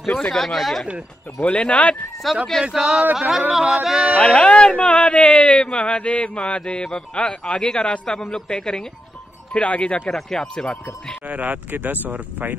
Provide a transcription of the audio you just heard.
फिर से गर्मा गया। भोलेनाथ सबके साथ हर हर महादेव, हर हर महादेव महादेव महादेव। अब आगे का रास्ता अब हम लोग तय करेंगे, फिर आगे जाकर रखे आपसे बात करते हैं। रात के 10 और फाइनल।